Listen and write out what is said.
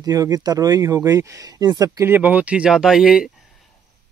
होगी, तरोई हो गई, इन सब के लिए बहुत ही ज़्यादा ये।